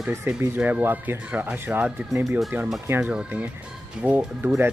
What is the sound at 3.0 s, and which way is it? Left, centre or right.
Speech, centre.